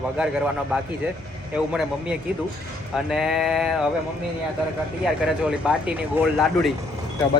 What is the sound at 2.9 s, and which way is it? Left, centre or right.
Speech, centre.